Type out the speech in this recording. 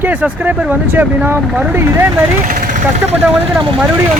Subscriber வந்துச்சு அப்படின்னா மறுபடியும் இதே மாதிரி கஷ்டப்பட்டவங்களுக்கு நம்ம மறுபடியும்.